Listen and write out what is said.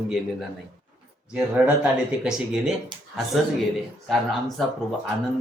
गेलेला नाही. जे रडत आले ते कसे गेले? हसत गेले. कारण आमचा प्रभू आनंद.